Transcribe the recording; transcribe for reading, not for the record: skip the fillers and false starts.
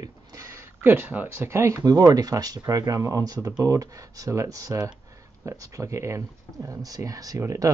Good, that looks okay. We've already flashed the program onto the board, so let's plug it in and see what it does.